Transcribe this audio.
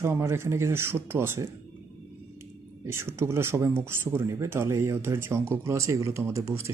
তো আমার এখানে কিছু সূত্র আছে, এই সূত্রগুলো সবাই মুখস্থ করে নেবে, তাহলে এই অধ্যায়ের যে অঙ্কগুলো আছে এগুলো তোমাদের বুঝতে।